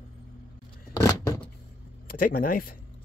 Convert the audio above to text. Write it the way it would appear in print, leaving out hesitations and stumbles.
I take my knife.